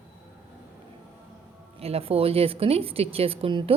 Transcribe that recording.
ఇలా ఫోల్డ్ చేసుకుని స్టిచ్ చేసుకుంటూ.